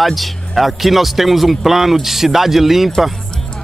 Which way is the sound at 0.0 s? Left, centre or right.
Centre.